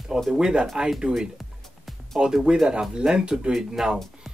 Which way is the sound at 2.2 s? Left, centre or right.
Centre.